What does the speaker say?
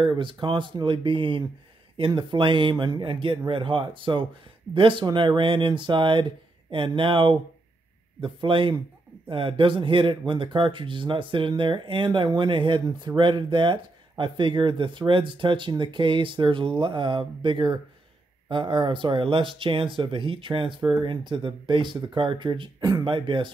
It was constantly being in the flame and getting red hot. So this one I ran inside, and now the flame doesn't hit it when the cartridge is not sitting there. And I went ahead and threaded that. I figured the threads touching the case, there's a bigger, or I'm sorry, a less chance of a heat transfer into the base of the cartridge. Might be a